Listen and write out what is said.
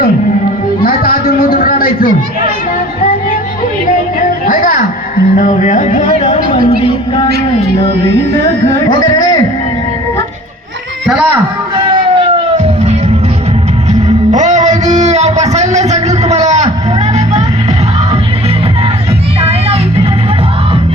नाही तर अधून मधून रडायचं आहे का? नव्या घरामंदी काय नवीन घर. ओके, रेडी, चला. हो वहिनी, अहो, बसायला नाही सांगितलं तुम्हाला.